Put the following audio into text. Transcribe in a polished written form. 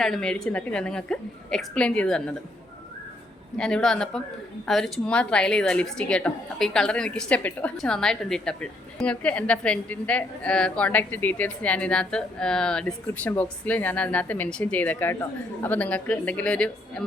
മേടിച്ചെന്നൊക്കെ ഞാൻ നിങ്ങൾക്ക് എക്സ്പ്ലെയിൻ ചെയ്ത് തന്നത്. ഞാനിവിടെ വന്നപ്പം അവർ ചുമ്മാ ട്രയൽ ചെയ്തതാണ് ലിപ്സ്റ്റിക് കേട്ടോ. അപ്പോൾ ഈ കളർ എനിക്ക് ഇഷ്ടപ്പെട്ടു, പക്ഷെ നന്നായിട്ടുണ്ട് ഇട്ടപ്പോൾ. നിങ്ങൾക്ക് എന്റെ ഫ്രണ്ടിന്റെ കോൺടാക്റ്റ് ഡീറ്റെയിൽസ് ഞാൻ ഇതിനകത്ത് ഡിസ്ക്രിപ്ഷൻ ബോക്സിൽ ഞാൻ അതിനകത്ത് മെൻഷൻ ചെയ്തേക്കാം കേട്ടോ. അപ്പോൾ നിങ്ങൾക്ക് എന്തെങ്കിലും ഒരു